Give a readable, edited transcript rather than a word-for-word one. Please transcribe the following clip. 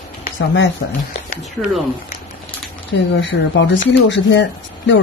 小麦粉。你吃了吗？这个是保质期60天，60。